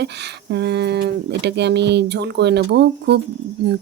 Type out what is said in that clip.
এটাকে আমি ঝোল করে নেব। খুব।